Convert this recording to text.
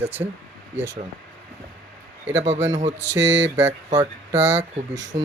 যাচ্ছেন। ইয়ে সরান। এটা পাবেন হচ্ছে ব্যাক পার্টটা খুবই সুন্দর।